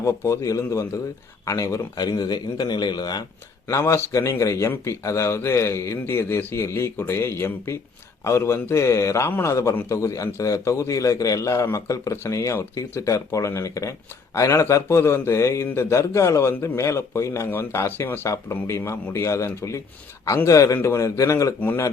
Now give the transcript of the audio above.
அவ்வப்போது எழுந்து வந்தது அனைவரும் அறிந்ததே. இந்த நிலையில தான் நவாஸ் கனிங்கிற எம்பி, அதாவது இந்திய தேசிய லீக்குடைய எம்பி, அவர் வந்து ராமநாதபுரம் தொகுதி, அந்த தொகுதியில் இருக்கிற எல்லா மக்கள் பிரச்சனையும் அவர் தீர்த்துட்டார் போல நினைக்கிறேன். அதனால் தற்போது வந்து இந்த தர்காவில் வந்து மேலே போய் நாங்கள் வந்து அசைவம் சாப்பிட முடியுமா முடியாதான்னு சொல்லி அங்கே 2-3 தினங்களுக்கு முன்னாடி.